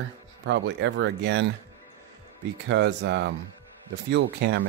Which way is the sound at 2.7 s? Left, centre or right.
Right.